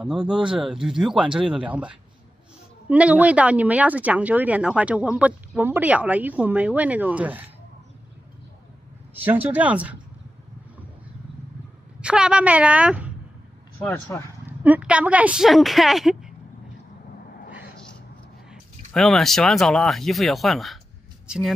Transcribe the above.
那都是旅馆之类的200。那个味道，你们要是讲究一点的话，就闻不了了，一股霉味那种。对。行，就这样子。出来吧，美人。出来，出来。嗯，敢不敢盛开？朋友们，洗完澡了啊，衣服也换了。今天。